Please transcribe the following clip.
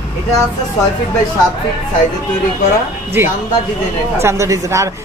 এটা আছে 6 feet by 7 fit সাইজে তৈরি করা, চান্দা ডিজাইনের। চান্দা ডিজাইন। আর